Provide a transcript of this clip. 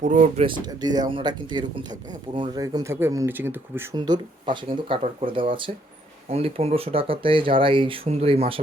পুরো ড্রেসটা ওনাটা কিন্তু এরকম থাকবে, হ্যাঁ, পুরো ওনাটা এরকম থাকবে এবং নিচে কিন্তু খুবই সুন্দর পাশে কিন্তু কাটওয়ার্ক করে দেওয়া আছে। অনলি 1500 টাকাতে যারা এই সুন্দর এই মার্শাল।